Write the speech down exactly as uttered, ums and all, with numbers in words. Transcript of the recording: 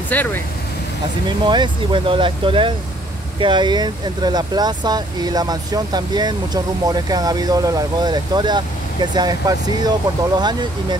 Conserve. Así mismo es, y bueno, la historia que hay en, entre la plaza y la mansión también, muchos rumores que han habido a lo largo de la historia, que se han esparcido por todos los años y